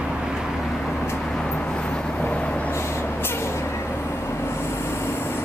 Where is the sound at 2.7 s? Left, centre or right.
Left.